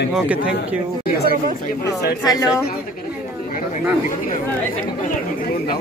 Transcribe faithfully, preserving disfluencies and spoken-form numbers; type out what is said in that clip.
Okay, thank you. Hello.